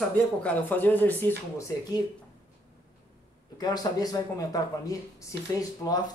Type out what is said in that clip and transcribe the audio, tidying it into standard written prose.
Saber, Cocada, eu vou fazer um exercício com você aqui. Eu quero saber se vai comentar para mim se fez plof.